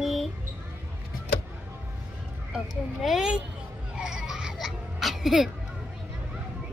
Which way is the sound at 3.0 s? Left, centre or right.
Centre.